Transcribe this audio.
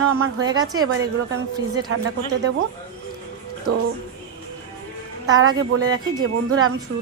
আমার হয়ে গেছে। এবার এগুলোকে আমি ফ্রিজে ঠান্ডা করতে দেব। তো তার আগে বলে রাখি যে বন্ধুরা, আমি শুরু